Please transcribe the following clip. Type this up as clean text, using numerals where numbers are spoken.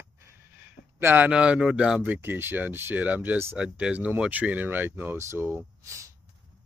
Nah, no damn vacation shit. There's no more training right now, so.